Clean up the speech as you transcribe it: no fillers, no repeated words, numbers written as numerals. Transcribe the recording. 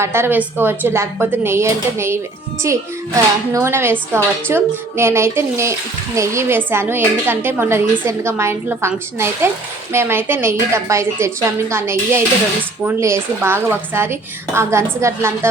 Butter వేసుకోవచ్చు, లేకపోతే నెయ్యి అంటే నెయ్యి నూనె వేసుకోవచ్చు. నేనైతే నెయ్యి వేసాను, ఎందుకంటే మొన్న రీసెంట్గా మా ఇంట్లో ఫంక్షన్ అయితే మేమైతే నెయ్యి డబ్బా అయితే తెచ్చాము. ఇంకా నెయ్యి అయితే 2 స్పూన్లు వేసి బాగా ఒకసారి ఆ గన్సుగడ్డలంతా.